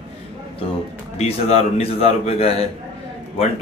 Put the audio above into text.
तो 20,000 19,000 रुपये का है। 1।